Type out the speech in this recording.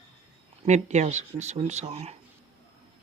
เม็ดเดียว002